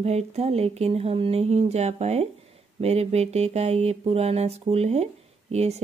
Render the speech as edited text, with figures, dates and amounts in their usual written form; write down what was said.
Invite था, लेकिन हम नहीं जा पाए। मेरे बेटे का ये पुराना स्कूल है, ये।